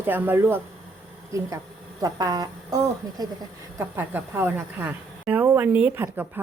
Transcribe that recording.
จะเอามาลวก กินกับสปาโอ้ไม่ใช่นะคะกับผัดกะเพรานะคะแล้ววันนี้ผัดกะเพรา